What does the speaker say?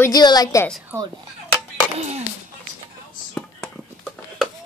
We do it like this. Hold it.